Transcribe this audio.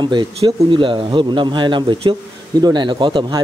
Về trước cũng như là hơn một năm, 2 năm về trước. Nhưng đôi này nó có tầm 2.